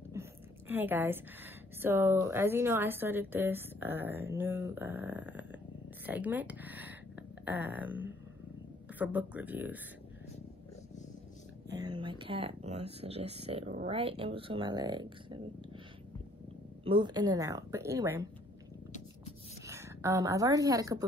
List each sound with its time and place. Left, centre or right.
0.1 s a woman's voice: centre
11.7 s speech: centre
16.8 s a woman's voice: centre
19.6 s speech: centre